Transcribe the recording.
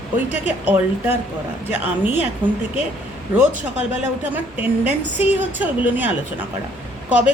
ওইটাকে অল্টার করা, যে আমি এখন থেকে রোজ সকালবেলা উঠে আমার টেন্ডেন্সি হচ্ছে ওইগুলো নিয়ে আলোচনা করা। কবে?